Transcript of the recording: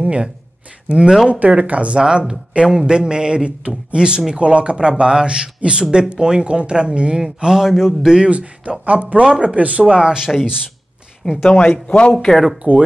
Não ter casado é um demérito. Isso me coloca para baixo, isso depõe contra mim. Ai, meu Deus. Então, a própria pessoa acha isso. Então, aí qualquer coisa